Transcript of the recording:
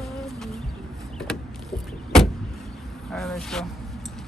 All right, let's go.